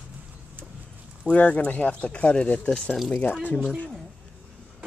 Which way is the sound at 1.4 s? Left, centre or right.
Left.